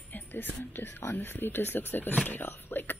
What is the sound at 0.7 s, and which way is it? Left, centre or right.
Speech, left.